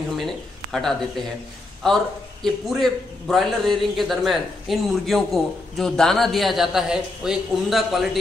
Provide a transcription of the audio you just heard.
हम इन्हें हटा देते हैं। और ये पूरे ब्रॉयलर रेयरिंग के दरमियान इन मुर्गियों को जो दाना दिया जाता है वो एक उम्दा क्वालिटी।